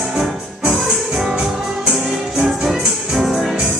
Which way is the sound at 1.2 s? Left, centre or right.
Right.